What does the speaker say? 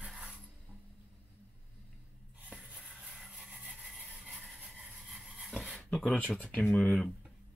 Ну, коротше, такими.